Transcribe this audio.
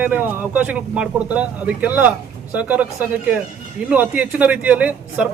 ಅವಕಾಶಗಳು ಮಾಡಿಕೊಡ್ತಾರೆ. ಅದಕ್ಕೆಲ್ಲ ಸಹಕಾರ ಸಂಘಕ್ಕೆ ಇನ್ನೂ ಅತಿ ಹೆಚ್ಚಿನ ರೀತಿಯಲ್ಲಿ ಸರ್ಕಾರ.